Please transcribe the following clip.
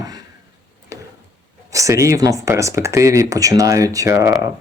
Все рівно в перспективі починають.